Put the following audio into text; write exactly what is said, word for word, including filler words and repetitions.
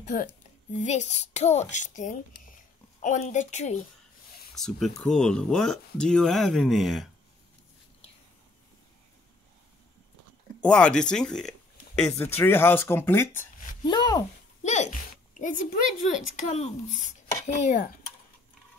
Put this torch thing on the tree. Super cool. What do you have in here? Wow, do you think is the tree house complete? No, look, there's a bridge which comes here.